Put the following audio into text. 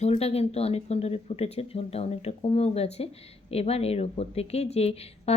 ঝোলটা কিন্তু অনেকক্ষণ ধরে ফুটেছে, ঝোলটা অনেকটা কমেও গেছে। এবার এর ওপর থেকে যে